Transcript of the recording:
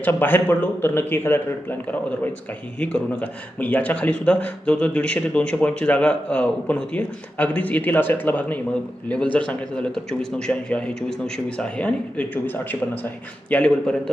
याच्या बाहेर पडलो तर नक्की एखादा ट्रेड प्लॅन करा, अदरवाईज काहीही करू नका. मग याच्या खालीसुद्धा जवळजवळ 150 ते 200 पॉईंटची जागा ओपन होती आहे. अगदीच येतील असा यातला भाग नाही. मग लेवल जर सांगायचं झालं तर 24,980 आहे, 24,920 आहे आणि 24,850 आहे. या लेवलपर्यंत.